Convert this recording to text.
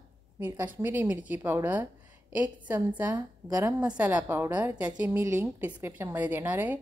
काश्मीरी मिरची पावडर, 1 चमचा गरम मसाला पावडर, ज्याची मी लिंक डिस्क्रिप्शनमध्ये देणार आहे.